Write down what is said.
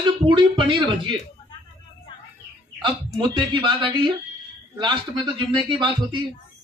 पूड़ी पनीर भजिए। अब मुद्दे की बात आ गई है, लास्ट में तो जिमने की बात होती है।